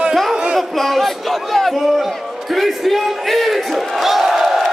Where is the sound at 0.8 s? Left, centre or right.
Centre.